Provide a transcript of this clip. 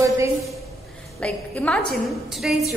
Birthday. Like, imagine today is your